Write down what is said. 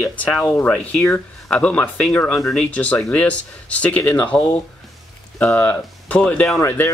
Towel right here. I put my finger underneath just like this, stick it in the hole, pull it down right there.